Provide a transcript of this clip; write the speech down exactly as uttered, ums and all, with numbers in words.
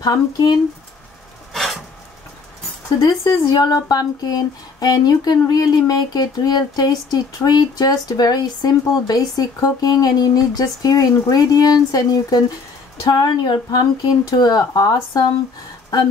Pumpkin. So this is yellow pumpkin, and you can really make it real tasty treat, just very simple basic cooking, and you need just few ingredients, and you can turn your pumpkin to an awesome um,